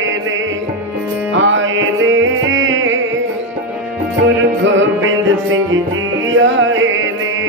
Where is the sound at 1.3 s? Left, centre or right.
Right.